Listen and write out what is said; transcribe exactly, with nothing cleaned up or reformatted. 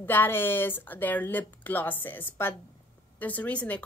That is their lip glosses, but there's a reason they